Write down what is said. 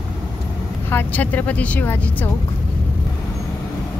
हा छत्रपती शिवाजी चौक.